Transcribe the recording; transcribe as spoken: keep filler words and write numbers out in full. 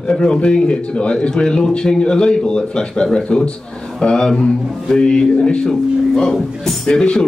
Everyone being here tonight is we're launching a label at Flashback Records. Um, the initial, well, the initial.